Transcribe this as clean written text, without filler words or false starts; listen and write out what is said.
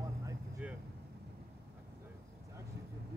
Lot of night fishing. Yeah. It's actually good.